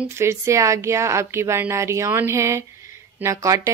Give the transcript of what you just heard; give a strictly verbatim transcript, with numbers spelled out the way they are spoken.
फिर से आ गया, अब की बार ना रियॉन है ना कॉटन।